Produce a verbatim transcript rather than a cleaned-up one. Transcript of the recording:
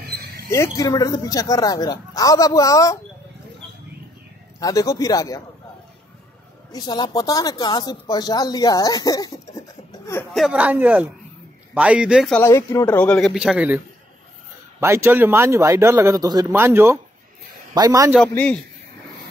एक किलोमीटर से पीछा कर रहा है मेरा। आओ बाबू आओ। हाँ देखो फिर आ गया। ये साला पता ना कहाँ से पहचान लिया है। ये प्रांजल भाई देख साला एक किलोमीटर हो गया पीछा के लिए। भाई चल जो, मान जो भाई, डर लगा था तो मान जो भाई, मान जाओ प्लीज।